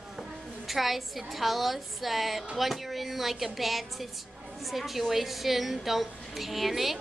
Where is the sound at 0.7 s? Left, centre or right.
Centre.